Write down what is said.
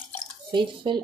فلفل.